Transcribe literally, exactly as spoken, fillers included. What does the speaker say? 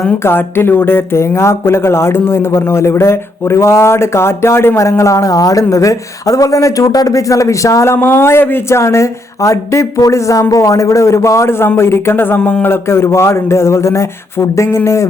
കാറ്റിലൂടെ തേങ്ങാക്കുലകൾ ആടുന്നു എന്ന് പറഞ്ഞ പോലെ ഇവിടെ ഒരുപാട് കാറ്റാടി മരങ്ങളാണ് ആടുന്നത്. അതുപോലെ തന്നെ ചൂട്ടാട് ബീച്ച് നല്ല വിശാലമായ ബീച്ചാണ്, അടിപൊളി സംഭവമാണ്. ഇവിടെ ഒരുപാട് സംഭവം ഇരിക്കേണ്ട സംഭവങ്ങളൊക്കെ ഒരുപാടുണ്ട്. അതുപോലെ തന്നെ ഫുഡിങ്ങിന്.